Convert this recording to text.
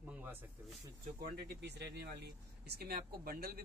मंगवा सकते हो। इसमें जो क्वांटिटी पीस रहने वाली है, इसके मैं आपको बंडल भी।